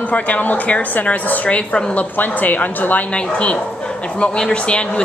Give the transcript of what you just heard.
Park Animal Care Center as a stray from La Puente on July 19th. And from what we understand, he was